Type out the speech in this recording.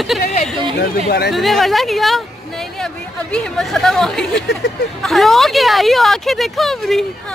तूने मजा किया? नहीं, अभी हिम्मत खत्म हो गई। रो के आई हो, आंखें देखो अपनी।